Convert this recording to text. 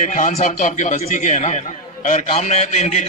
खान साहब तो आपके बस्ती के हैं ना, अगर काम नहीं है तो इनके।